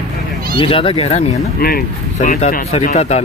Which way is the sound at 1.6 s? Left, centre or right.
Left.